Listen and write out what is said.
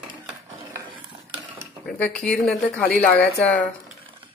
कारण का खीर नंतर खाली लागायचा.